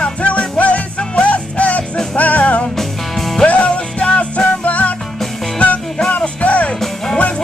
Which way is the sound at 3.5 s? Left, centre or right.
Left.